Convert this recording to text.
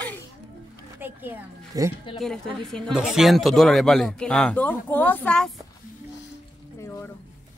Te quedan. ¿Qué? Que le estoy diciendo $200 vale. Que las dos cosas de oro.